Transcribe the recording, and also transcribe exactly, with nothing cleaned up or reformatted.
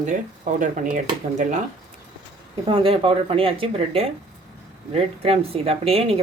வந்து பவுடர் பண்ணி எடுத்துகிட்டு வந்துடலாம். இப்போ வந்து பவுடர் பண்ணியாச்சு. Bread bread crumbs இது அப்படியே நீங்கள்.